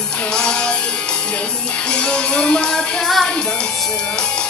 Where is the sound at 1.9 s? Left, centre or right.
Centre.